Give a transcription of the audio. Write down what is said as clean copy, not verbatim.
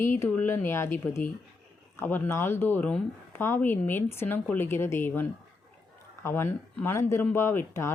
நீதியுள்ள நியாயாதிபதி. அவர் நாள்தோறும் பாவியின்மேல் சினங்கொள்ளுகிற தேவன். அவன் மனந்திரும்பாவிட்டால்.